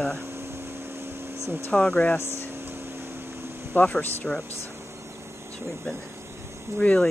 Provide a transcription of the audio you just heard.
Some tallgrass buffer strips, which we've been really